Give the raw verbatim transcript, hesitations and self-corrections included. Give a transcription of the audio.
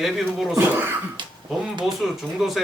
예비후보로서 범보수 중도세.